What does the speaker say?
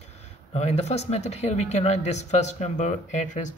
Now in the first method here we can write this first number 8 raised